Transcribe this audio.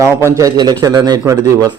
గ్రామ పంచాయతీ ఎలక్షన్ అనేటువంటిది.